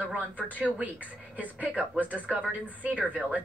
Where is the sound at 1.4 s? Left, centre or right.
Right.